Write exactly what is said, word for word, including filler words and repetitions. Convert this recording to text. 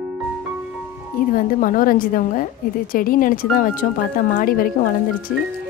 இது வந்து மனோரஞ்சிதவங்க. இது செடின்னு நினச்சி தான் வச்சோம், பார்த்தா மாடி வரைக்கும் வளர்ந்துருச்சு.